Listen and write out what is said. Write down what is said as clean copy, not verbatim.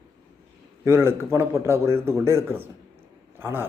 இவர்களுக்கு பணப்பற்றாக்குறை இருந்து கொண்டே இருக்கிறது. ஆனால்